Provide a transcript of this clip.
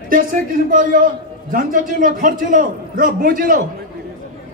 त्यसै किसिमको यो झन्झटिलो, खर्चिलो र बोझिलो।